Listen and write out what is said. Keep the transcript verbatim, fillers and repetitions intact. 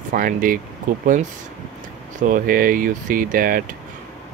Find the coupons. So here you see that.